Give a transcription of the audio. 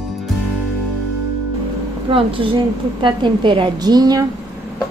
Pronto, gente, tá temperadinha.